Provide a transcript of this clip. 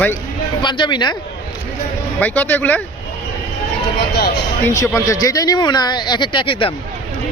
ভাই পাঞ্জাবি না ভাই, কত এগুলা? 350। যেটাই নিবো না এক একটা এক এক দাম?